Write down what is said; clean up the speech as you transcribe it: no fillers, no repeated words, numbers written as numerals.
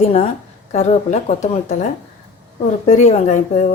புதினா, கருவேப்பிலை, கொத்தமல்லி தழை, ஒரு பெரிய வெங்காயம், இப்போ.